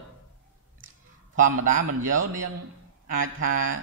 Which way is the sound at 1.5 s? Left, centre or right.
Right.